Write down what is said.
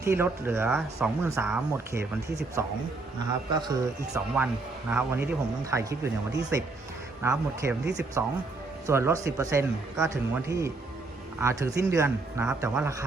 ที่ลดเหลือ 23,000หมดเขตวันที่ 12 นะครับ ก็คืออีก 2 วันนะครับ วันนี้ที่ผมต้องถ่ายคลิปอยู่เนี่ยวันที่ 10 นะครับ หมดเขตวันที่ 12 ส่วนลด 10%ก็ถึงวันที่ ถึงสิ้นเดือนนะครับ แต่ว่าราคา